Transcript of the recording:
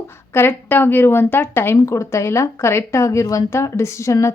ಕರೆಕ್ಟಾಗಿರುವಂಥ time ಕೊಡ್ತಾ ಇಲ್ಲ, ಕರೆಕ್ಟಾಗಿರುವಂಥ ಡಿಸಿಷನ್ನ.